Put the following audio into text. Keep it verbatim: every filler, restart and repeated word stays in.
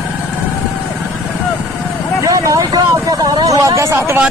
तू आगे से हटवा।